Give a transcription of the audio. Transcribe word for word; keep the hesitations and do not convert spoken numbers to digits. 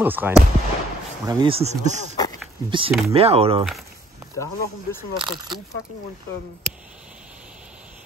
Rein. Oder wenigstens ein bisschen, ein bisschen mehr, oder? Da noch ein bisschen was dazu packen und dann.